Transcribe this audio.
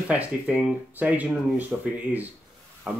Festive thing, sage and onion stuffing is a